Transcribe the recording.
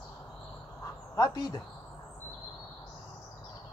Rapide.